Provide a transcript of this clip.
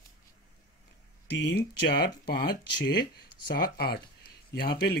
3 4 5 6 7 8 यहाँ पे।